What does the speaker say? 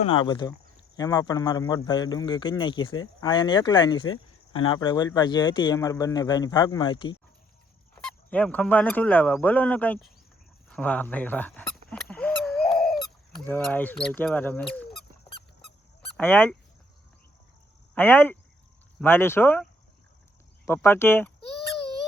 ને આ બધો એમાં પણ મારા મોટ ભાઈએ ડુંગળી કરી નાખી છે. આ એને એકલાની છે અને આપણે વલપા જે હતી એ મારા બંને ભાઈની ભાગમાં હતી. એમ ખંભા નથી લાવવા, બોલો ને કંઈક. વાહ ભાઈ વાહ, જો આયુષભાઈ કેવા રમેશ. અહીંયા અહીંયા માલિશ હો પપ્પા કે.